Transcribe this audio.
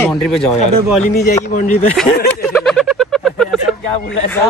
Boundary पे जाओ यार। अबे बॉल ही नहीं जाएगी बाउंड्री पे। ऐसा क्या बोल रहा है?